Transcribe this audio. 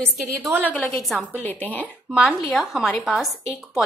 इसके लिए दो अलग अलग एग्जाम्पल लेते हैं। मान लिया हमारे पास एक